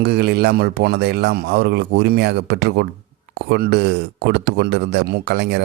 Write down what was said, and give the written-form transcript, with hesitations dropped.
பங்குகள் இல்லாமல் போனதையெல்லாம் அவர்களுக்கு உரிமையாக பெற்று கொண்டு கொடுத்து கொண்டிருந்த மு. கலைஞர்.